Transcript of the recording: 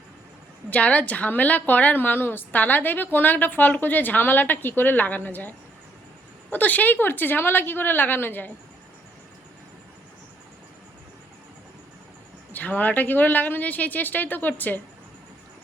যারা ঝামেলা করার মানুষ তারা দেখবে কোনো একটা ফল খুঁজে ঝামেলাটা কী করে লাগানো যায়। ও তো সেই করছে, ঝামেলা কী করে লাগানো যায়, ঝামেলাটা কী করে লাগানো যায় সেই চেষ্টাই তো করছে।